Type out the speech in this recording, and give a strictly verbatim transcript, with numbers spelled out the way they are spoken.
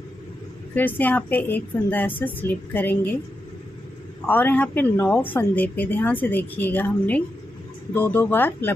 फिर से यहाँ पे एक फंदा ऐसे स्लिप करेंगे और यहाँ पे नौ फंदे पे ध्यान से देखिएगा, हमने दो दो बार।